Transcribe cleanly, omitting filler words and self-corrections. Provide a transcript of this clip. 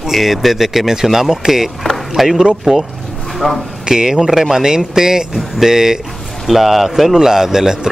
Desde que mencionamos que hay un grupo que es un remanente de la célula de la